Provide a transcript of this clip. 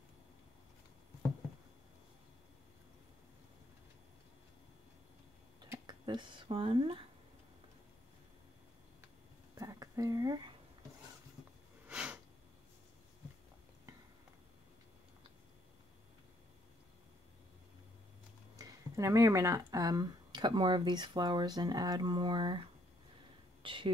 Tuck this one back there. And I may or may not cut more of these flowers and add more to